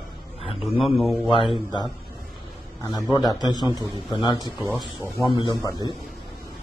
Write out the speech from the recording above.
I do not know why that. And I brought the attention to the penalty clause of 1 million per day.